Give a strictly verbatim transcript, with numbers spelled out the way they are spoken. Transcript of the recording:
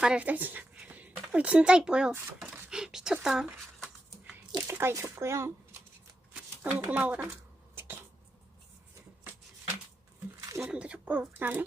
아래로 떨어지나. 어, 진짜 이뻐요. 미쳤다. 이렇게까지 줬고요. 너무 고마워라. 어떡해. 이만큼도 줬고, 그 다음에.